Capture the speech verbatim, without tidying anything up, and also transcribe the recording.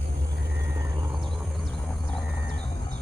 (no speech)